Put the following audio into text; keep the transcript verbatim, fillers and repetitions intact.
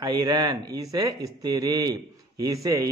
Iron, is a istiri, is a.